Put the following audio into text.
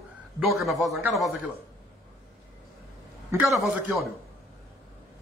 Doka na vaza, N ka na vaza kila. N ka na vaza ki audio.